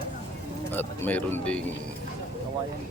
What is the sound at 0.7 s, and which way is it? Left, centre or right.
Speech, centre.